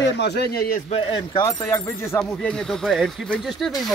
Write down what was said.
Marzenie jest BMK, to jak będzie zamówienie do BMK, będziesz ty wyjmował.